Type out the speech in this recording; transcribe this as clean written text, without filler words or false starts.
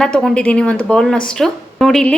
ತೊಗೊಂಡಿದ್ದೀನಿ ಒಂದು ಬೌಲ್ನಷ್ಟು. ನೋಡಿ, ಇಲ್ಲಿ.